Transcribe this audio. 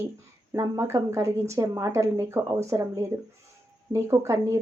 నమ్మకం కలిగించే మాటలు నీకు అవసరం లేదు. నీకు కన్నీరు.